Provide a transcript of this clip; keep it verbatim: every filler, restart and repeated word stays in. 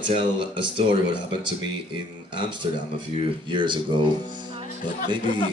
Tell a story what happened to me in Amsterdam a few years ago, but maybe.